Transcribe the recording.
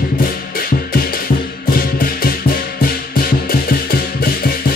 (no speech)